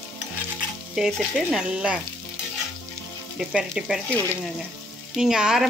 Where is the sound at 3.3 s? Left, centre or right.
Centre.